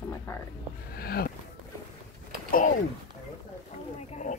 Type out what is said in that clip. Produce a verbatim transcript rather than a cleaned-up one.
On my cart. Oh! Oh my God.